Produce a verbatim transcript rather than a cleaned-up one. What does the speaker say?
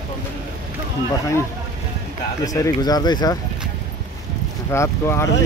बसाइँ यसरी गुजार्दैछ। रातको आठ बजी।